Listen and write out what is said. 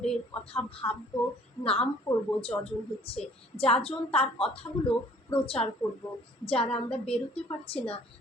কথা ভাববো, নাম করব, যজন হচ্ছে যাজন, তার কথাগুলো প্রচার করব। যারা আমরা বেরোতে পারছি না।